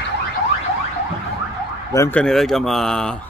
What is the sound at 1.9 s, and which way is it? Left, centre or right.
Speech, centre.